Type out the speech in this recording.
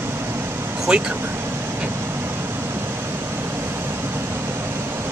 Quaker.